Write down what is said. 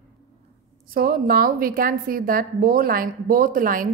So now we can see that both lines